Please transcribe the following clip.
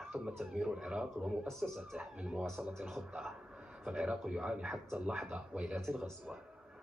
ثم تدمير العراق ومؤسساته من مواصلة الخطة، فالعراق يعاني حتى اللحظة ويلات الغزو.